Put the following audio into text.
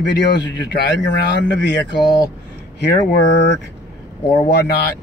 Videos are just driving around in the vehicle, here at work, or whatnot.